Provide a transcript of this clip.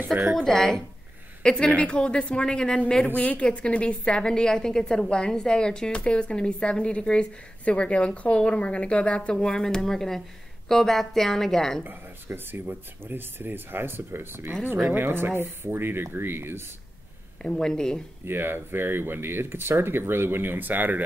It's a cold day. It's going to be cold this morning, and then midweek it's going to be 70. I think it said Wednesday or Tuesday was going to be 70 degrees. So we're going cold, and we're going to go back to warm, and then we're going to go back down again. Oh, I was going to see what is today's high supposed to be? I don't know. Right now it's like 40 degrees. And windy. Yeah, very windy. It could start to get really windy on Saturday.